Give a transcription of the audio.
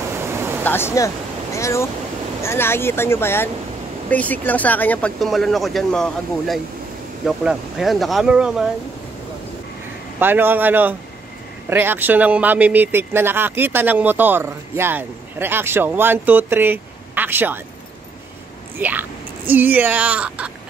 Taas niya. Ayan oh. Ayan, nakikita nyo ba yan? Basic lang sa akin yan pag tumalon ako dyan, mga kagulay. Joke lang. Ayan, the cameraman. Paano ang ano, reaction ng Mami Mythic na nakakita ng motor? Yan. Reaction. 1, 2, 3, action. Yeah. Yeah.